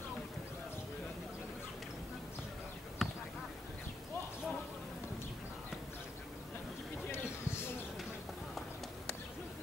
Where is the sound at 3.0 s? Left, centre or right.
Centre.